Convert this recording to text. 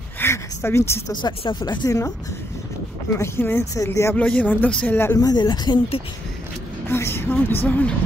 Está bien chistosa esa frase, ¿no? Imagínense el diablo llevándose el alma de la gente. Ay, vámonos, vámonos.